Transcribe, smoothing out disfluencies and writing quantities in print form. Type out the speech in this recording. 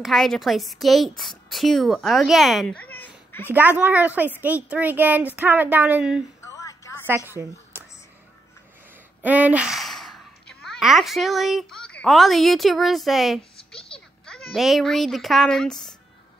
Kyasia play Skate 2 again. If you guys want her to play Skate 3 again, just comment down in the section. And actually, all the YouTubers say they read the comments.